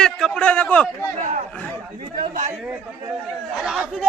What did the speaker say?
कपडे नको.